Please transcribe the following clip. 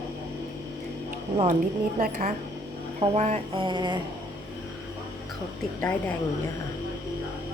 หลอนนิดๆนะคะ เพราะว่าแอร์ เขาติดด้ายแดงอย่างเงี้ยค่ะ